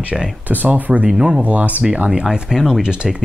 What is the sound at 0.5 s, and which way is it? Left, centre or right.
Speech, right.